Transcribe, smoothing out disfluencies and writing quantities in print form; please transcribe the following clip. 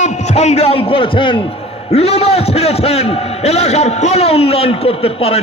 সংগ্রাম করেছেন, লুমা ছিঁড়েছেন, এলাকার কোনো উন্নয়ন করতে পারেন।